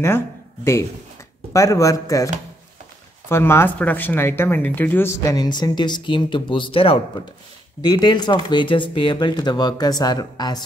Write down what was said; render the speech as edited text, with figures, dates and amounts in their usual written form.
A day per worker for mass production item and introduced an incentive scheme to boost their output. Details of wages payable to the workers are as